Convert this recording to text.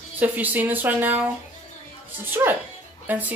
So if you're seeing this right now, subscribe and see.